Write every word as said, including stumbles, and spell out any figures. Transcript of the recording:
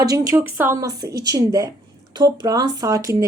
Ağacın kök salması için de toprağın sakinleşmesi.